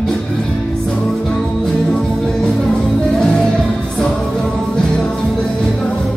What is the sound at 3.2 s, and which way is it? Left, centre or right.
Music, centre.